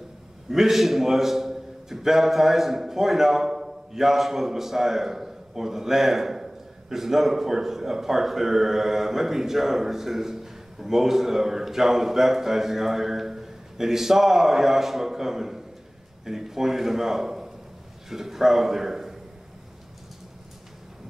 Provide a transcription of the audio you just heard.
mission was to baptize and point out Yahshua the Messiah, or the Lamb. There's another part there, might be in John, where it says, where Moses or John was baptizing out here, and he saw Yahshua coming, and he pointed him out to the crowd there.